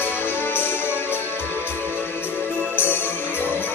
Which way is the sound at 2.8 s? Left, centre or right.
Left.